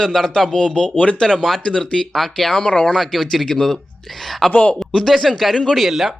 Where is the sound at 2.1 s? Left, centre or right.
Centre.